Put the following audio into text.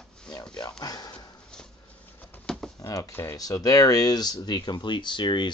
There we go. Okay, so there is the complete series.